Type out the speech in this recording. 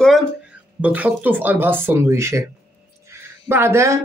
بتحطه في قلب هالسندويشة. بعدها.